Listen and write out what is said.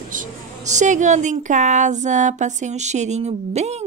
Chegando em casa, passei um cheirinho bem